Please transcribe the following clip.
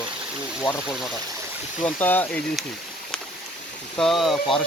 Water fall అనమాట. చుట్టూ అంతా ఏజెన్సీ, అంతా ఫారెస్ట్.